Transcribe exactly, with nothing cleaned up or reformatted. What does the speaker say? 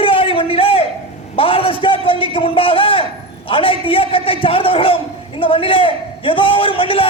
சீர்காழி மண்ணிலே பாரத ஸ்டேட் வங்கிக்கு முன்பாக அனைத்து இயக்கத்தை சார்ந்தவர்களும் இந்த மண்ணிலே ஏதோ ஒரு மண்ணிலே.